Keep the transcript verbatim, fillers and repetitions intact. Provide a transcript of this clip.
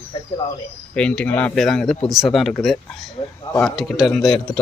பெயிண்டிங்லாம் அப்படியே தான் இருக்குது, புதுசாக தான் இருக்குது. பார்ட்டிக்கிட்ட இருந்து எடுத்துகிட்டு.